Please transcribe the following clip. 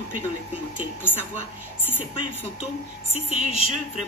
Un peu dans les commentaires pour savoir si c'est pas un fantôme, si c'est un jeu vraiment.